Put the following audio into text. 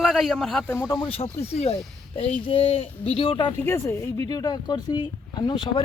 লাগাই আমার হাতে মোটামুটি সব কিছুই হয়। এই যে ভিডিওটা, ঠিক আছে, এই ভিডিওটা করছি আমি সবাই।